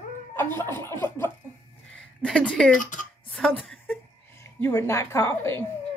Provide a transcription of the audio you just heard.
That did something. You were not coughing.